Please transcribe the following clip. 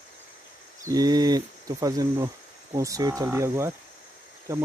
E tô fazendo conserto ali agora.